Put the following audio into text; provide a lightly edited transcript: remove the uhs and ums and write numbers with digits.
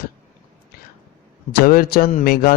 Jhaverchand મેઘાણી.